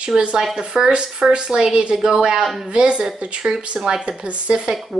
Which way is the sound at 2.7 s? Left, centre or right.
Right.